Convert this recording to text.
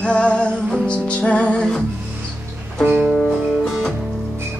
Has a chance.